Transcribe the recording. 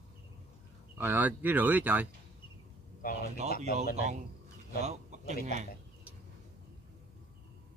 Trời ơi, cái rưỡi trời. Con tối tôi vô con cỡ bắp chân nè.